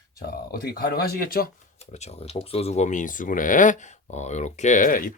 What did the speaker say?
자, 어떻게 가능하시겠죠? 그렇죠. 복소수 범위 인수분해 이렇게.